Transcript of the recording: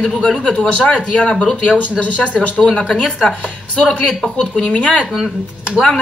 Друг друга любят, уважают. Я, наоборот, я очень даже счастлива, что он наконец-то в 40 лет походку не меняет. Но главное,